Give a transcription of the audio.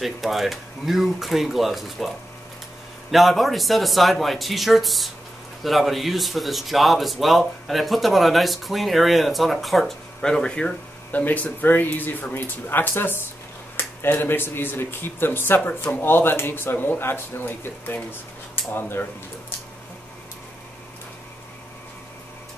Take my new clean gloves as well. Now I've already set aside my t-shirts that I'm going to use for this job as well, and I put them on a nice clean area, and it's on a cart right over here. That makes it very easy for me to access, and it makes it easy to keep them separate from all that ink so I won't accidentally get things on there either.